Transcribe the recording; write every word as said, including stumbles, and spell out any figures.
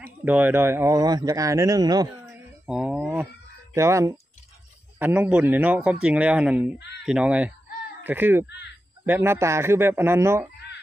โดยโดยอ๋ออยากอายนิดนึงเนาะ อ๋อแต่ว่าอัน อันน้องบุญนี่เนาะความจริงแล้วนั่นพี่น้องไง ก็คือ แบบหน้าตาคือแบบอันนั้นเนาะ